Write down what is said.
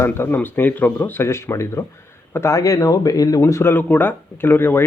ಅಂತ ನಮ್ಮ ಸ್ನೇಹಿತರೊಬ್ಬರು ಸಜೆಸ್ಟ್ ಮಾಡಿದರು. ಮತ್ತು ಹಾಗೆ ನಾವು ಇಲ್ಲಿ ಹುಣಸೂರಲ್ಲೂ ಕೂಡ ಕೆಲವರಿಗೆ ವೈಟ್.